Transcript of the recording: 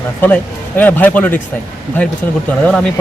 না। ফলে এখানে ভাই পলিটিক্স নাই, ভাইয়ের পেছনে ঘুরতে হয় না। যেমন আমি।